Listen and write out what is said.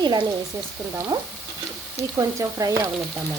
ఇలానే వేసేసుకుందాము. ఇవి కొంచెం ఫ్రై అవనిద్దామండి.